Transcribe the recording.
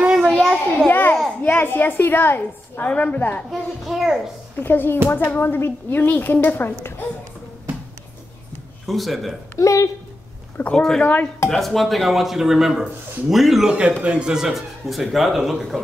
Remember yesterday. Yes, he does. I remember that. Because he cares. Because he wants everyone to be unique and different. Who said that? Me. Recorder guy. That's one thing I want you to remember. We look at things as if we say, God doesn't look at color.